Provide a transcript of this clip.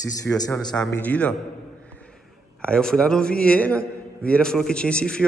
Esses fios assim, ó, nessa medida, ó. Aí eu fui lá no Vieira, Vieira falou que tinha esse fio.